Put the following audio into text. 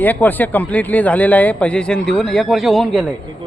एक वर्ष कम्प्लिटली झालेलं आहे, पजेशन देऊन एक वर्ष होऊन गेलं आहे.